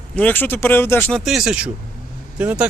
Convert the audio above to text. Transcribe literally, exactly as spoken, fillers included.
Ну, якщо ти переведеш на тисячу, ти не так.